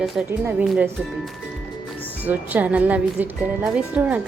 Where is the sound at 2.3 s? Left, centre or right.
Centre.